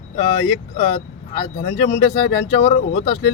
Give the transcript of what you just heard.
एक धनंजय मुंडे साहेब यांच्यावर होत असलेली.